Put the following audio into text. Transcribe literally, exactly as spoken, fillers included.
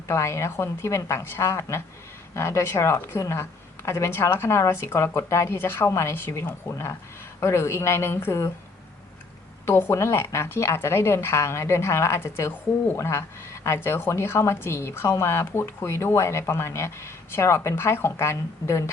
ไกลนะคนที่เป็นต่างชาตินะ นะ The Chariot ขึ้นนะคะอาจจะเป็นชาวลัคนาราศีกรกฎได้ที่จะเข้ามาในชีวิตของคุณนะคะหรืออีกนัยหนึ่งคือ ตัวคุณนั่นแหละนะที่อาจจะได้เดินทางนะเดินทางแล้วอาจจะเจอคู่นะคะอาจเจอคนที่เข้ามาจีบเข้ามาพูดคุยด้วยอะไรประมาณนี้Chariot เป็นไพ่ของการเดิน